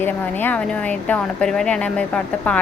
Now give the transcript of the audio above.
മോനെ അവനുമായിട്ട് ഓണപ്പരിപാടി കാണാൻ പോയപ്പോൾ അവിടുത്തെ.